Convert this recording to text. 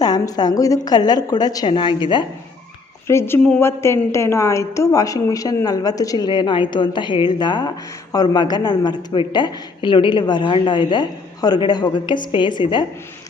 Samsung. ಇದು colour ಕೂಡ ಚೆನ್ನಾಗಿದೆ. ಫ್ರಿಜ್ 38 ಏನೋ ಆಯಿತು, ವಾಷಿಂಗ್ ಮಿಷನ್ 40 ಚಿಲ್ಲರೆ ಏನೋ ಆಯಿತು ಅಂತ ಹೇಳ್ದ ಅವ್ರ ಮಗ, ನಾನು ಮರ್ತುಬಿಟ್ಟೆ. ಇಲ್ಲಿ ನೋಡಿ, ಇಲ್ಲಿ ವರಾಂಡ ಇದೆ, ಹೊರಗಡೆ ಹೋಗೋಕ್ಕೆ ಸ್ಪೇಸ್ ಇದೆ.